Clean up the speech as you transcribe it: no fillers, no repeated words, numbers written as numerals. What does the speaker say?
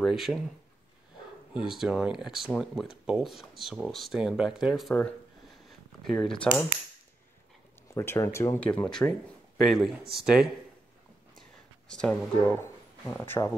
Duration. He's doing excellent with both, so we'll stand back there for a period of time. Return to him, give him a treat. Bailey, stay. This time we'll go travel.